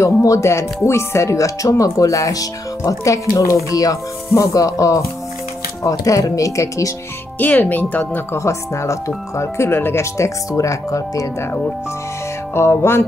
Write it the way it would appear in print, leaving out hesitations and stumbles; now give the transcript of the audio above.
Modern, újszerű a csomagolás, a technológia, maga a termékek is élményt adnak a használatukkal, különleges textúrákkal például. A One